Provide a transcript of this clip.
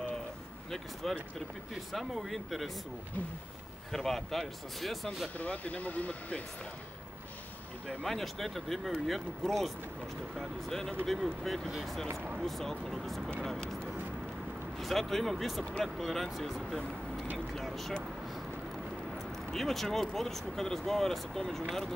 Neke stvari trpiti samo u interesu Hrvata, jer sam svjesan da Hrvati ne mogu imati pet stranaka. I da je manja šteta da imaju jednu groznu, kao što je HDZ, nego da imaju pet i da ih se raskupusa okolo, da se ko mravi rasteru. I zato imam visok prag tolerancije za te mutljaroše. Imat će moju podršku kad razgovara sa tom međunarodnom.